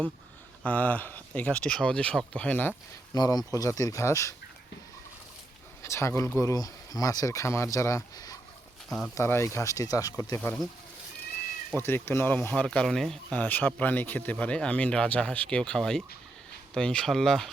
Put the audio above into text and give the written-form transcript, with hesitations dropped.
এই ঘাসটি সহজে শক্ত হয় না, নরম প্রজাতির ঘাস। ছাগল, গরু, মাছের খামার যারা, তারা এই ঘাসটি চাষ করতে পারেন। অতিরিক্ত নরম হওয়ার কারণে সব প্রাণী খেতে পারে। আমি রাজহাঁসকেও খাওয়াই। তো ইনশাল্লাহ।